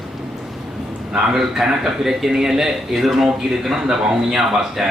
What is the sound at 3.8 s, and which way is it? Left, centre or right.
Speech, right.